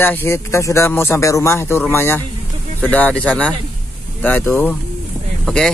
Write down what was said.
Kita sudah mau sampai rumah, itu rumahnya sudah di sana. Nah itu. Oke.